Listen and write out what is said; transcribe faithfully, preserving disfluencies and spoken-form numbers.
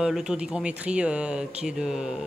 Le taux d'hygrométrie euh, qui est de